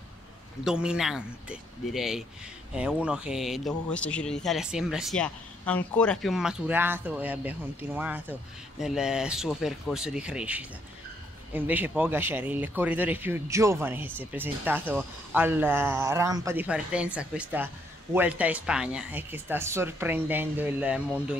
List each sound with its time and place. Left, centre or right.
0.7 s speech: centre